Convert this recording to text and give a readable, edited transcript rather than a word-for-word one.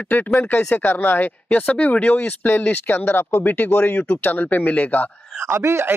Treatment कैसे करना है, ये सभी वीडियो इस प्लेलिस्ट के अंदर आपको बीटी गोरे यूट्यूब चैनल पे मिलेगा। अभी।